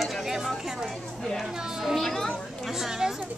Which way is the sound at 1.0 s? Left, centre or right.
Centre.